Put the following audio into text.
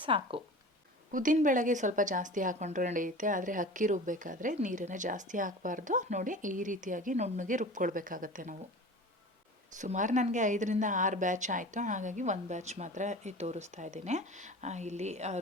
ಸಾಕು. ಉದ್ದಿನ ಬೇಳೆಗೆ ಸ್ವಲ್ಪ ಜಾಸ್ತಿ ಹಾಕೊಂಡ್ರೆ ನಡೆಯುತ್ತೆ, ಆದರೆ ಅಕ್ಕಿ ರುಬ್ಬಬೇಕಾದ್ರೆ ನೀರನ್ನು ಜಾಸ್ತಿ ಹಾಕಬಾರ್ದು. ನೋಡಿ, ಈ ರೀತಿಯಾಗಿ ನುಣ್ಣಗೆ ರುಬ್ಕೊಳ್ಬೇಕಾಗತ್ತೆ ನಾವು. ಸುಮಾರು ನನಗೆ 5ರಿಂದ 6 ಬ್ಯಾಚ್ ಆಯಿತು, ಹಾಗಾಗಿ ಒಂದು ಬ್ಯಾಚ್ ಮಾತ್ರ ತೋರಿಸ್ತಾ ಇದ್ದೀನಿ. ಇಲ್ಲಿ.